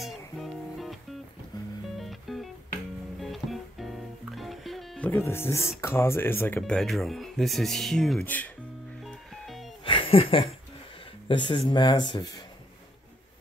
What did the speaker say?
Look at this. This closet is like a bedroom. This is huge. This is massive.